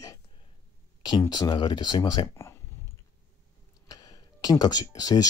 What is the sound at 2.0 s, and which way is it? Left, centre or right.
Speech, left.